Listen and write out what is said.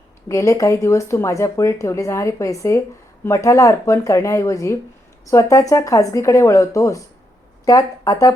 गेले काही दिवस तू माझ्यापुढे ठेवले जाणारे पैसे मठाला अर्पण करण्याऐवजी स्वतःच्या खाजगीकडे वळवतोस. त्यात आता.